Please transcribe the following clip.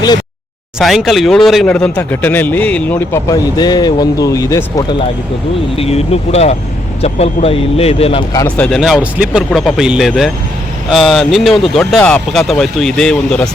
ಸಾಯಂಕಾಲ 7:30ಗೆ ನಡೆದಂಥ ಘಟನೆಯಲ್ಲಿ ಇಲ್ಲಿ ನೋಡಿ ಪಾಪ, ಇದೇ ಸ್ಪಾಟಲ್ಲಿ ಆಗಿದ್ದದು. ಇಲ್ಲಿ ಇನ್ನೂ ಕೂಡ ಚಪ್ಪಲ್ ಕೂಡ ಇಲ್ಲೇ ಇದೆ, ನಾನು ಕಾಣಿಸ್ತಾ ಇದ್ದೇನೆ. ಅವ್ರ ಸ್ಲೀಪರ್ ಕೂಡ ಪಾಪ ಇಲ್ಲೇ ಇದೆ. ನಿನ್ನೆ ಒಂದು ದೊಡ್ಡ ಅಪಘಾತವಾಯಿತು ಇದೇ ಒಂದು ರಸ್ತೆ.